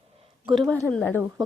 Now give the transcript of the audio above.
గురువారం నాడు.